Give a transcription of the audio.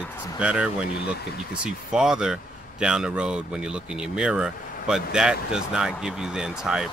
It's better when you look, you can see farther down the road when you look in your mirror, but that does not give you the entire